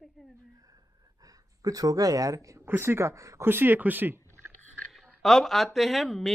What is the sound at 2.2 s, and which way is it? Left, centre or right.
Speech, right.